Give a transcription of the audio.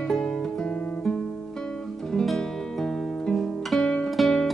(no speech)